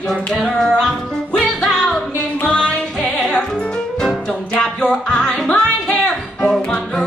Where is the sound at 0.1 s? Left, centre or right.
Centre.